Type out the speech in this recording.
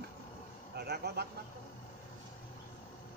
Ra coi bắt.